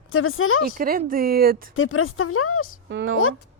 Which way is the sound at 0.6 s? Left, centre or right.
Right.